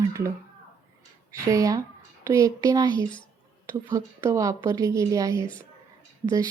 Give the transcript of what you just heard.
म्हटलं, "श्रेया, तू एकटी नाहीस. तू फक्त वापरली गेली आहेस. जशी.